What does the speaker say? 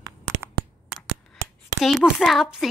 Stable.